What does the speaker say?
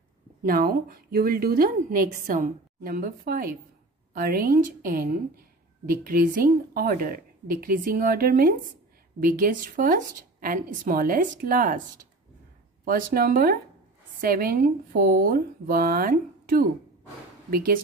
Now you will do the next sum. Number 5. Arrange in decreasing order. Decreasing order means biggest first and smallest last. First number 7, 4, 1, 2. Biggest